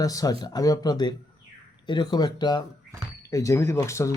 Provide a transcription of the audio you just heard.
6টা। আমি আপনাদের এরকম একটা এই জ্যামিতি বক্সটা।